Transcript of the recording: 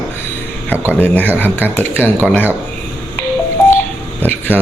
ครับก่อนอื่นนะครับทำการเปิดเครื่องก่อนนะครับ เปิดเครื่อง